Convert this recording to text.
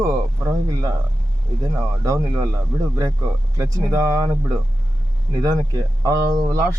ಪರವಾಗಿಲ್ಲ. ಇದೇನು ಡೌನ್ ಇಲ್ವಲ್ಲ, ಬಿಡು ಬ್ರೇಕು. ಕ್ಲಚ್ ನಿಧಾನಕ್ಕೆ ಬಿಡು, ನಿಧಾನಕ್ಕೆ. ಲಾಸ್ಟ್.